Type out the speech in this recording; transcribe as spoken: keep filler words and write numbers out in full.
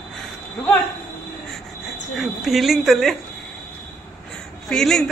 Feeling तो ले, feeling.